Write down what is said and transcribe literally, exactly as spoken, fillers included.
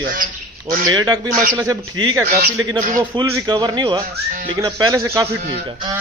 और mail duck भी माशाल्लाह से अब ठीक है काफ़ी, लेकिन अभी वो फुल रिकवर नहीं हुआ, लेकिन अब पहले से काफ़ी ठीक है।